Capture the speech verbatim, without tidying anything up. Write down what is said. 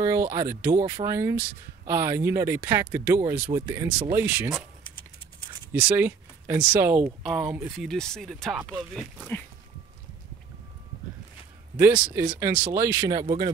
Out of door frames. Uh, and you know, they pack the doors with the insulation, you see? And so um, if you just see the top of it, this is insulation that we're gonna